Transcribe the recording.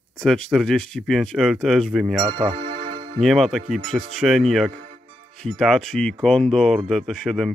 C45L też wymiata. Nie ma takiej przestrzeni jak Hitachi, Condor, DT7